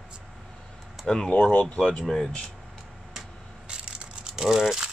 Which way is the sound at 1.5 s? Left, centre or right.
Left.